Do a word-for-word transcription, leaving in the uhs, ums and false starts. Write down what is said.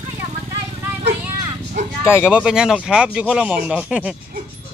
ขยับมาใกล้ได้ไหมอ่ะ ใกล้กับว่าเป็นหยังดอกครับ อยู่คนละหม่องดอก